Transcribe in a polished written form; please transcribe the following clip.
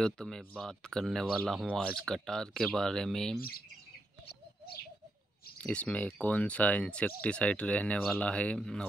तो मैं बात करने वाला हूँ आज कटार के बारे में। इसमें कौन सा इंसेक्टिसाइड रहने वाला है।